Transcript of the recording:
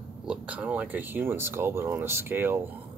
Look kind of like a human skull, but on a scale.